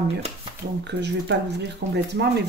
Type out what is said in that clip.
Mieux. Donc je ne vais pas l'ouvrir complètement, mais